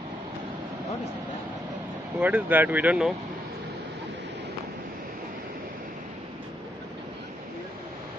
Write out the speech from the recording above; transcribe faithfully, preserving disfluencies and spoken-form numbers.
What is that? What is that? We don't know.